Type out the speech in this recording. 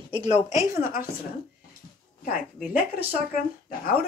Ik loop even naar achteren. Kijk, weer lekkere zakken, daar houden.